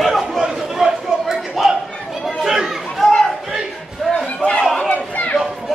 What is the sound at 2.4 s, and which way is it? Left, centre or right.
Chatter, centre.